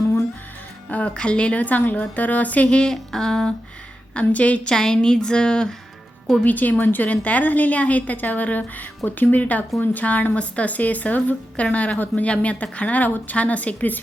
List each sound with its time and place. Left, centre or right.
0.9 s a woman's voice: left
2.9 s a woman's voice: centre
4.1 s a woman's voice: left
4.7 s a woman's voice: centre
6.4 s a woman's voice: left